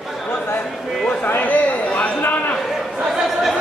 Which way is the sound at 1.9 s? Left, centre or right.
Left.